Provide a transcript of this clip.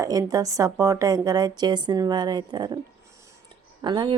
ఎంతో support, encourage చేసిన వారు అవుతారు. అలాగే.